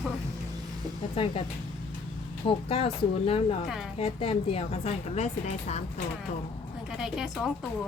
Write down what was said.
อาจารย์กับ690นะหรอก ค่ะ แค่แต้มเดียวกันสั่นก็เลยสิได้สามตัวตรง เพิ่นก็ได้แค่สองตัว